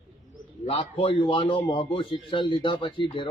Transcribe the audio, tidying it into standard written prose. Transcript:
લાખો યુવાનો મોંઘું શિક્ષણ લીધા પછી.